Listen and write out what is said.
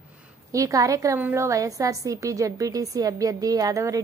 ఈ కార్యక్రమంలో వైఎస్ఆర్సీపీ జడ్పీటీసీ అభ్యర్థి యాదవరెడ్డి.